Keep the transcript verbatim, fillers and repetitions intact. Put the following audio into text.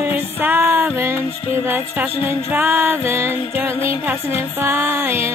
Siren, streetlights flashing and driving, dirt lean passing and flying.